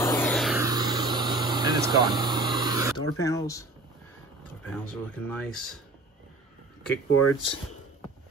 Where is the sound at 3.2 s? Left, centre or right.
Centre.